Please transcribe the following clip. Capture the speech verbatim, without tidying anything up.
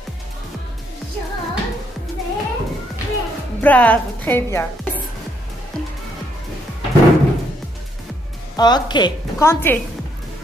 Jaune, vert, vert. Bravo, très bien. Ok, comptez.